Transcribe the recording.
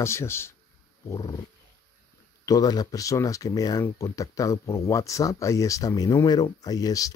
Gracias por todas las personas que me han contactado por WhatsApp. Ahí está mi número, ahí está.